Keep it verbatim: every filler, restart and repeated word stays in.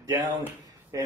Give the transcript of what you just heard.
Down.